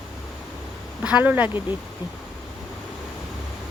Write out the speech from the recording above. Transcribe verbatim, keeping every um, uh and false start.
ভালো লাগে দেখতে।